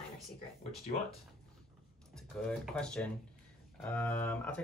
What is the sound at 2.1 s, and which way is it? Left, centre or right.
Speech, centre.